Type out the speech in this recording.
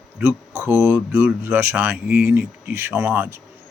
দুঃখ দুর্দশাহীন একটি সমাজ।